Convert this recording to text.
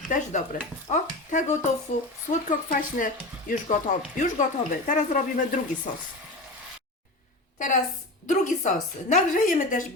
Też dobry. O, tego tofu słodko-kwaśny już gotowy. Teraz robimy drugi sos. Teraz drugi sos. Nagrzejemy też.